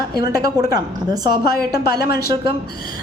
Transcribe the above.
ഇവരുടെയൊക്കെ കൊടുക്കണം. അത് സ്വാഭാവികമായിട്ടും പല മനുഷ്യർക്കും.